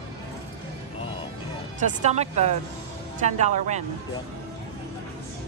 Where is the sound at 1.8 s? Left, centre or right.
Centre.